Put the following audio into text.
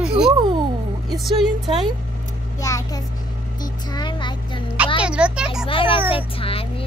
Ooh, it's showing time? Yeah, because the time I don't run, I run at the time.